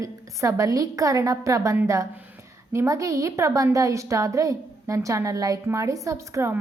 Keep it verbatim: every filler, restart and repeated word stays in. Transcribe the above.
ಸಬಲೀಕರಣ ಪ್ರಬಂಧ. ನಿಮಗೆ ಈ ಪ್ರಬಂಧ ಇಷ್ಟ ಆದರೆ ನನ್ನ ಚಾನಲ್ ಲೈಕ್ ಮಾಡಿ, ಸಬ್ಸ್ಕ್ರೈಬ್.